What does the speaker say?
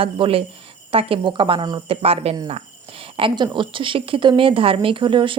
বলে তাকে বোকা বানানোতে পারবেন না। একজন উচ্চশিক্ষিত মেয়ে ধার্মিক হলেও সে